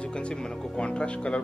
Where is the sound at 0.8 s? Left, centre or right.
Centre.